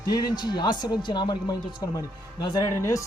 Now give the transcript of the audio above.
దీవించి ఆశీర్వదించి నామానికి మహిమ తెచ్చుకోమని నజరేయుడైన యేసు.